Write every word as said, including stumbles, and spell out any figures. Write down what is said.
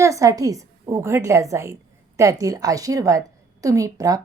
तुमच्यासाठीच उघडल्या जाईल. त्यातील आशीर्वाद तुम्ही प्राप्त.